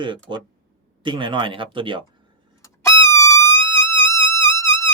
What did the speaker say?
กด ติ่งหน่อยๆนี่ครับตัวเดียว